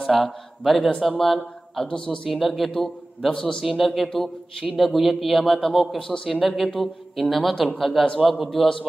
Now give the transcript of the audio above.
Bari dansamaan adun sun siin dargetu, daf sun siin dargetu, shida guyya qiyaamaa ta mawqif sun siin dargetu, innama tol kagaas Waaq guddiyoa.